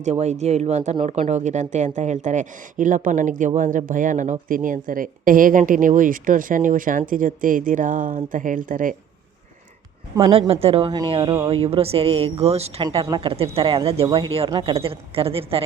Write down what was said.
ದೆವ್ವ ಇದೆಯೋ ಇಲ್ವೋ ಅಂತ ನೋಡ್ಕೊಂಡು ಹೋಗಿರಂತೆ ಅಂತ ಹೇಳ್ತಾರೆ. ಇಲ್ಲಪ್ಪ, ನನಗೆ ದೆವ್ವ ಅಂದರೆ ಭಯ, ನಾನು ಹೋಗ್ತೀನಿ ಅಂತಾರೆ. ಹೇಗಂಟಿ ನೀವು ಇಷ್ಟು ವರ್ಷ ನೀವು ಶಾಂತಿ ಜೊತೆ ಇದ್ದೀರಾ ಅಂತ ಹೇಳ್ತಾರೆ. ಮನೋಜ್ ಮತ್ತು ರೋಹಿಣಿ ಅವರು ಇಬ್ಬರು ಸೇರಿ ಗೋಸ್ಟ್ ಹಂಟರ್ನ ಕರೆದಿರ್ತಾರೆ, ಅಂದರೆ ದೆವ್ವ ಹಿಡಿಯೋರನ್ನ ಕರೆದಿರ್ತಾರೆ.